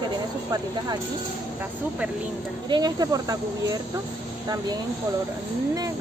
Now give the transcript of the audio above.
Que tiene sus patitas aquí, está súper linda. Miren este portacubiertos, también en color negro.